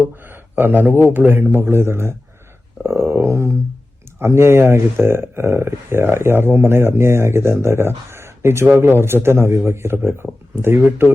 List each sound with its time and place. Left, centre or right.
0.0 s speech: right